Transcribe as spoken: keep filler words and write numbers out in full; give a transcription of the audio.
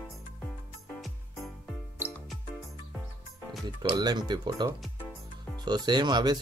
ఇది twelve M P photo. So same అవే.